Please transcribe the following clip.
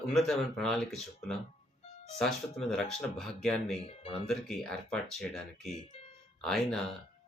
ఉన్నతమైన ప్రణాళిక చొప్పున శాశ్వతమైన రక్షణ భాగ్యాన్ని మనందరికీ ఏర్పాటు చేయడానికి ఆయన.